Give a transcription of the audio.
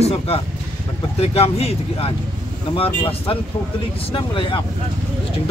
Sorkar ban pyntreikam hi ïa ki aiñ. Namar la 50 tylli ki snem la ïa ap.